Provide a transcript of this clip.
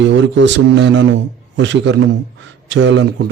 ఎవరి కోసంనైనాను వశీకరణము చేయాలనుకుంటున్నారు.